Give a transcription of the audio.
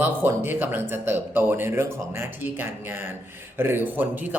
ว่าคนที่กำลังจะเติบโตในเรื่องของหน้าที่การงาน หรือคนที่ก